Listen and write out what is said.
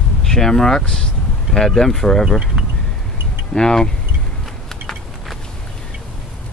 Shamrocks, had them forever. Now,